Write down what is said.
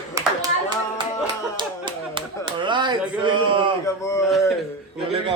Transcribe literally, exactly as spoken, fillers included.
Alright, so Boy! Huli ka.